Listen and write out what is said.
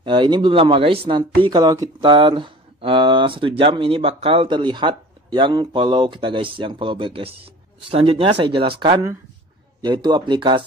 Ini belum lama guys, nanti kalau kita 1 jam ini bakal terlihat yang follow kita guys, yang follow back guys. Selanjutnya saya jelaskan yaitu aplikasi.